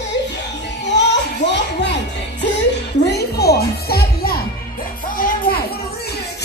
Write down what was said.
4, walk right. 2, 3, 4. Step left and right.